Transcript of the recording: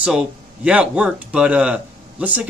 So, yeah, it worked, but let's think.